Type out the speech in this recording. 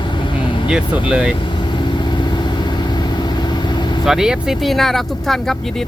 ยืดสุดเลย สวัสดี FC ที่น่ารักทุกท่านครับ ยินดี